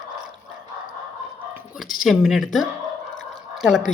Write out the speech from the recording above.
കുറച്ച് ചെമ്മീനെടുത്ത് തിളപ്പിച്ചു.